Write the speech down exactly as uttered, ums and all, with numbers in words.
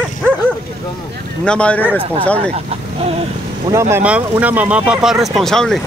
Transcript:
Una madre responsable. Una mamá, una mamá, papá responsable.